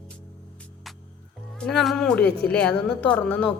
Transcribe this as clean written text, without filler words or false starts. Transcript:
പിന്നെ നമ്മൾ മൂടി വെച്ചില്ലേ, അതൊന്ന് തുറന്ന് നോക്കി.